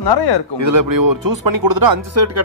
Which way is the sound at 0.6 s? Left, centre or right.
Right.